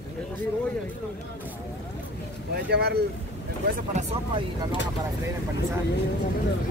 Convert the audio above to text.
Puedes llevar el hueso para sopa y la lonja para freír empanizar.